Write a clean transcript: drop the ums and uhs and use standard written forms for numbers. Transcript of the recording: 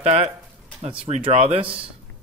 That. Let's redraw this.